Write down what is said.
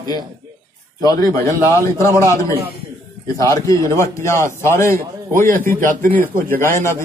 चौधरी भजन लाल इतना बड़ा आदमी, हिसार की यूनिवर्सिटियां सारे, कोई ऐसी जाति नहीं इसको जगह ना दी।